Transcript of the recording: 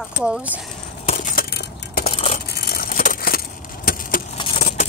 Close.